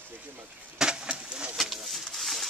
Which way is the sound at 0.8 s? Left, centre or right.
Centre.